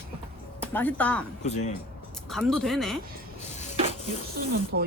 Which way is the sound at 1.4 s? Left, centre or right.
Left.